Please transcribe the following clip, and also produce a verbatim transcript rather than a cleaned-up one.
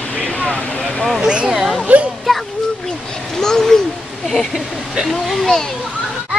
Oh man. That moving, moving, moving.